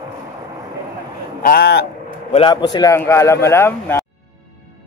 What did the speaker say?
Wala po silang kaalam-alam na.